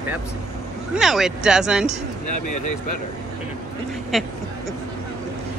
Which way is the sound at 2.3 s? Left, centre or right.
Left.